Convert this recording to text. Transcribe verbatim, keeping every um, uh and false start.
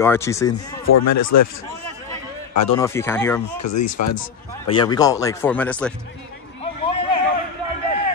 Archie saying four minutes left. I don't know if you can hear him because of these fans, but yeah, we got like four minutes left.